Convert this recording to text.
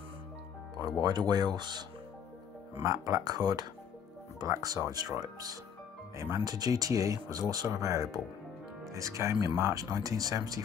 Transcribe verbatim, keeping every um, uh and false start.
By wider wheels, a matte black hood and black side stripes. A Manta G T E was also available. This came in March nineteen seventy.